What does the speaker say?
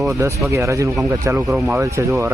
10 વાગે હરાજીનું કામકાજ ચાલુ કરવામાં આવેલ છે. જો.